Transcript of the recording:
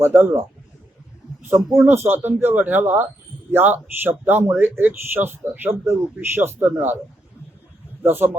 बदलला. संपूर्ण स्वातंत्र्य लढ्याला या शब्दामुळे एक शस्त्र, शब्दरूपी शस्त्र मिळालं. जसं.